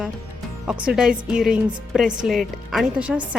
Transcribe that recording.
Oxidise earrings, bracelet आणि तशा.